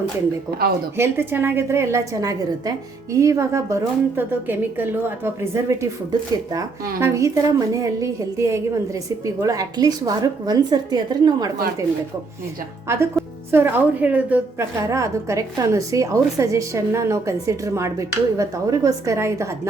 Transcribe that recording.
ತಿನ್ನಬೇಕು. ಹೆಲ್ತ್ ಚೆನ್ನಾಗಿದ್ರೆ ಎಲ್ಲ ಚೆನ್ನಾಗಿರುತ್ತೆ. ಇವಾಗ ಬರುವಂಥದ್ದು ಕೆಮಿಕಲ್ಲು ಅಥವಾ ಪ್ರಿಸರ್ವೇಟಿವ್ ಫುಡ್ಕ್ಕಿಂತ ನಾವು ಈ ಥರ ಮನೆಯಲ್ಲಿ ಹೆಲ್ದಿಯಾಗಿ ಒಂದು ರೆಸಿಪಿಗಳು ಅಟ್ಲೀಸ್ಟ್ ವಾರಕ್ಕೆ ಒಂದು ಸರ್ತಿ ಆದ್ರೆ ನಾವು ಮಾಡ್ಕೊಂಡು ತಿನ್ನಬೇಕು. ಅದಕ್ಕೂ ಸರ್ ಅವ್ರು ಹೇಳೋದ ಪ್ರಕಾರ ಅದು ಕರೆಕ್ಟ್ ಅನ್ನಿಸಿ, ಅವ್ರ ಸಜೆಷನ್ನ ನಾವು ಕನ್ಸಿಡರ್ ಮಾಡಿಬಿಟ್ಟು ಇವತ್ತು ಅವರಿಗೋಸ್ಕರ ಇದು 14.